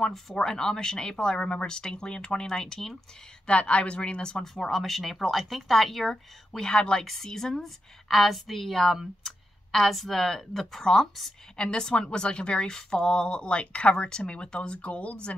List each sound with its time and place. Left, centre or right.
0.3 s speech: centre
3.4 s a woman's voice: left; by 6.7 s centre
6.7 s a woman's voice: centre